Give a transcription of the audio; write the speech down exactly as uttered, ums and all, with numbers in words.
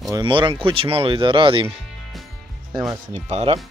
Ovaj, moram kući malo i da radim. Nema se ni para.